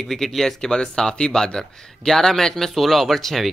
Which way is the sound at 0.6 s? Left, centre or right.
Left.